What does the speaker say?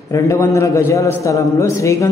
200 గజాల స్థలంలో.